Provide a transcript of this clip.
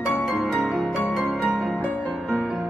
(no speech)